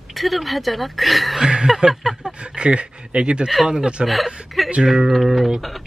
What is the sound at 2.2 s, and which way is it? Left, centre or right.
A man's voice, right.